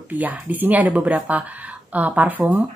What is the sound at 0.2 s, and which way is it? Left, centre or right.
A woman's voice, right.